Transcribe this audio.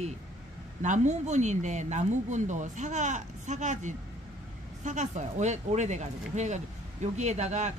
나무분인데 나무분도 삭았어요. 오래돼가지고. 그래가지고 여기에다가.